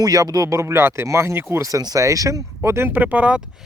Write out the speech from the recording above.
Я буду обробляти Magnicur Sensation, один препарат.